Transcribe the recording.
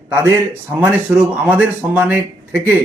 তাদের সম্মানের স্বরূপ আমাদের সম্মানে থেকে।